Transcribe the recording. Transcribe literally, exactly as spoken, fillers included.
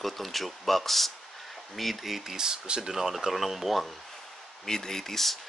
Ko itong jukebox mid eighties kasi doon ako nagkaroon ng muwang. Mid eighties.